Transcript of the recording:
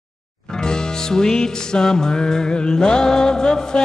Sweet summer love affair.